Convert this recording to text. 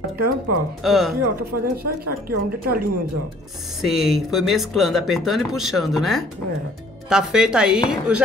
A tampa, ó. Aqui, ó, tô fazendo só isso aqui, ó, um detalhinho, ó. Sei, foi mesclando, apertando e puxando, né? É. Tá feito aí o